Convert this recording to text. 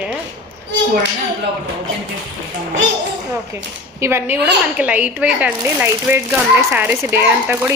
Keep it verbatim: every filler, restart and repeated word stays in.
చూడండి, అందులో ఒకటి ఓపెన్ చేసి చూద్దాం. ఓకే, ఇవన్నీ కూడా మనకి లైట్ వెయిట్ అండి. లైట్ వెయిట్గా ఉన్నాయి శారీస్. డే అంతా కూడా.